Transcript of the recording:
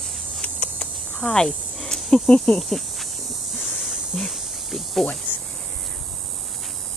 Hi. Big boys.